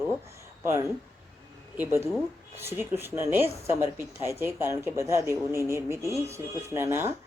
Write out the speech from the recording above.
પણ એ બધું શ્રી કૃષ્ણને સમર્પિત થાય છે, કારણ કે બધા દેવોની નિર્મિતિ શ્રી કૃષ્ણના.